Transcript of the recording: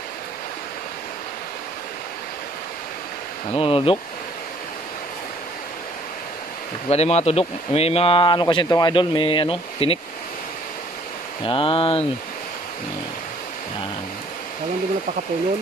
Ano, tudok? Pwede mga tudok. May mga ano kasi ito, mga idol, may ano, tinik. Yan. Yan. Kailangan di mo na pakapunon.